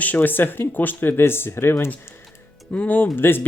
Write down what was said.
Що ось ця хрінь коштує десь гривень, ну, десь.